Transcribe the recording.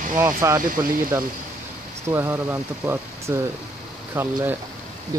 Jag var färdig på Lidl. Står jag här och väntar på att Kalle.